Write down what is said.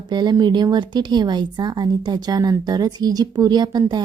आपल्याला मीडियमवरती ठेवायचा आणि त्याच्यानंतरच ही जी पुरी आपण तयार.